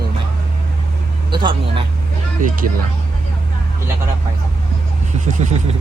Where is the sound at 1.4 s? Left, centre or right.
Centre.